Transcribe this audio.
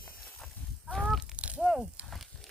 โอเค